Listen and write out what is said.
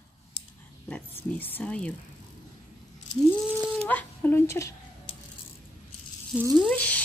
Let me show you. Wah, meluncur. Wush.